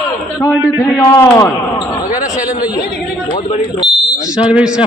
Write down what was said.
23 all. वगैरह शैलेंद्र भैया बहुत बड़ी सर्विस।